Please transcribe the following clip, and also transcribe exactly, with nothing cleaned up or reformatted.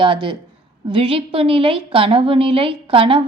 விழிப்பு நிலை, கனவு நிலை, கனவு.